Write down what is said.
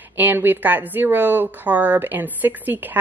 And we've got 0 carb and 60